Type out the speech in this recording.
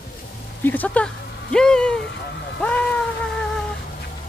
핑크 쳤다. 예! 와!